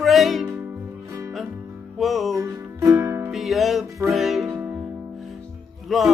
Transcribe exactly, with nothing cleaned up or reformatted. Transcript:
Afraid and won't be afraid. Long.